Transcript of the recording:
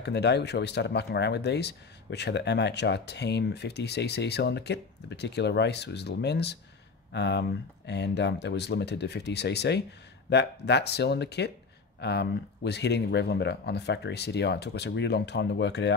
In the day, which where we started mucking around with these, which had the MHR Team 50cc cylinder kit. The particular race was Le Mans, and that was limited to 50cc. That cylinder kit was hitting the rev limiter on the factory CDI. It took us a really long time to work it out.